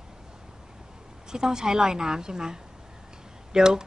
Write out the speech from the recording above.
ที่ต้องใช้ลอยน้ำใช่ไหม เดี๋ยว